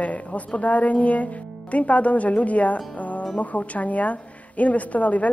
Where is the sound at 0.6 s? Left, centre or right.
Left.